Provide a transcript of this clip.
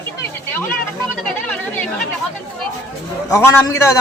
এখন আমি কিতা?